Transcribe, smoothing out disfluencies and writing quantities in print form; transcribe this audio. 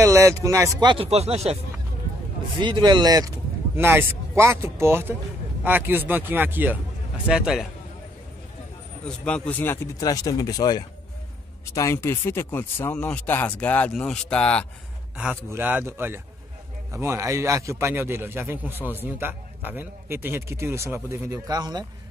Elétrico nas quatro portas, né, chefe? Vidro elétrico nas quatro portas. Aqui os banquinhos aqui, ó. Tá certo? Olha. Os bancozinhos aqui de trás também, pessoal, olha. Está em perfeita condição, não está rasgado, não está rasgurado, olha. Tá bom? Aí aqui o painel dele, ó, já vem com um sonzinho, tá? Tá vendo? Porque tem gente que tira o som pra poder vender o carro, né?